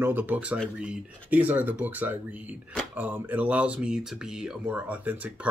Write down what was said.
Know the books I read. These are the books I read. It allows me to be a more authentic part.